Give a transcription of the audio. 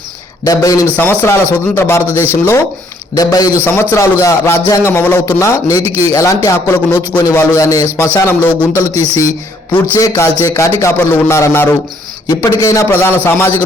78 సంవత్సరాల స్వతంత్ర భారతదేశంలో 75 సంవత్సరాలుగా రాజ్యాంగం అమలవుతున్నా నేటికి ఎలాంటి హక్కులకు నోచుకోని వాళ్ళుగానే శ్మశానంలో గుంతలు తీసి పూడ్చే కాల్చే కాటికాపర్లు ఉన్నారన్నారు. ఇప్పటికైనా ప్రధాన సామాజిక